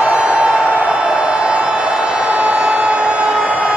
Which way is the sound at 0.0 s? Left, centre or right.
Right.